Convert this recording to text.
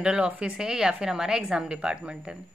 Office है या फिर हमारा एग्जाम डिपार्टमेंट है।